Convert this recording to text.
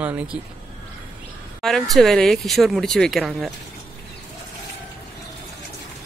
அன்னைக்கு ஆரம்பிச்ச வேலையை கிஷோர் முடிச்சு வைக்கிறாங்க.